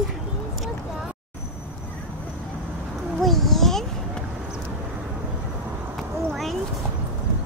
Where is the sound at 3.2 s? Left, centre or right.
Centre.